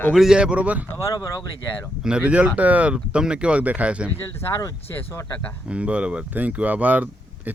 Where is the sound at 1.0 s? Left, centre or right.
Left.